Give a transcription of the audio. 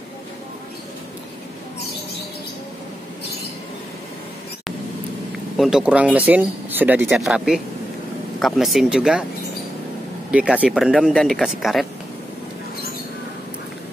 Untuk ruang mesin sudah dicat rapi, kap mesin juga dikasih perendam dan dikasih karet.